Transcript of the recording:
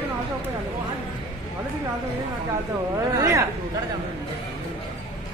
आ जाओ, कोई।